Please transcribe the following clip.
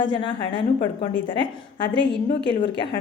ಜನ ಹಣನೂ ಪಡ್ಕೊಂಡಿದ್ದಾರೆ. ಆದರೆ ಇನ್ನೂ ಕೆಲವರಿಗೆ ಹಣ.